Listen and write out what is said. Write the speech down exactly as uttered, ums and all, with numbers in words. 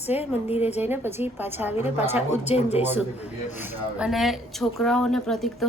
મંદિરે જઈને પછી પાછા આવીને પાછા ઉજ્જૈન જઈશું. અને છોકરાઓને પ્રતિક તો.